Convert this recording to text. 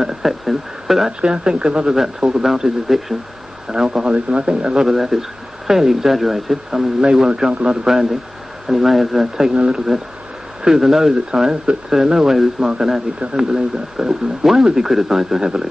Affect him. But actually, I think a lot of that talk about his addiction and alcoholism, I think a lot of that is fairly exaggerated. I mean, he may well have drunk a lot of brandy, and he may have taken a little bit through the nose at times, but no way was Mark an addict. I don't believe that personally. Why was he criticised so heavily?